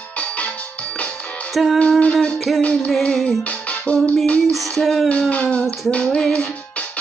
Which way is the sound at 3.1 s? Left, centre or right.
Centre.